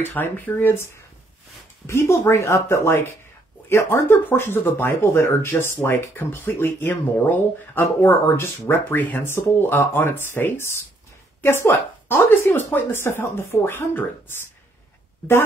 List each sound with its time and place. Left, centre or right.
0.0 s speech: left
1.9 s speech: left
13.7 s speech: left